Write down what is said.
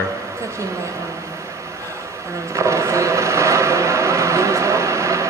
Cooking my own. And I was going to say, as well.